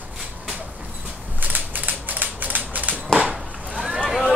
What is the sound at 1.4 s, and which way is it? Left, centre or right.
Typewriter, right.